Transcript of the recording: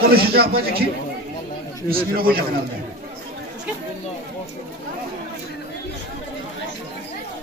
Konuşacak bacı kim? İsmini koyacak herhalde.